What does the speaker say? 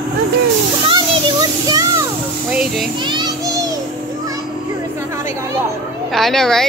Come on, Edie, let's go. Wait, AJ. Daddy, I'm curious on how they gonna walk. I know, right?